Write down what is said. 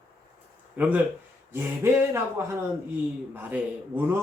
여러분들, 예배라고 하는 이 말의 원어